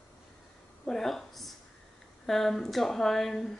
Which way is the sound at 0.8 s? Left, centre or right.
Centre.